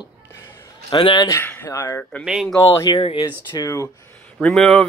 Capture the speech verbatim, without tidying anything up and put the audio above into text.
And then our main goal here is to remove